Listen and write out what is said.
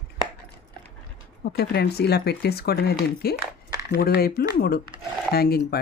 Okay friends, ఇలా పెట్టేసుకోవడమే. దీనికి మూడు వైపులు మూడు హ్యాంగింగ్.